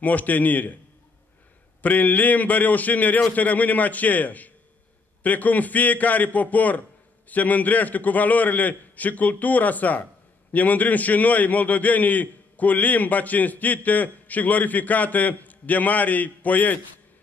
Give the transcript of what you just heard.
Moștenire. Prin limbă reușim mereu să rămânem aceiași. Precum fiecare popor se mândrește cu valorile și cultura sa, ne mândrim și noi, moldovenii, cu limba cinstită și glorificată de marii poeți.